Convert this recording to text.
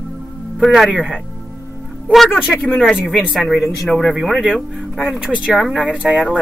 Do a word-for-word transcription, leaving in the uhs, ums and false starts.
Put it out of your head. Or go check your moon rising, your Venus sign readings, you know, whatever you want to do. I'm not gonna twist your arm. I'm not gonna tell you how to live.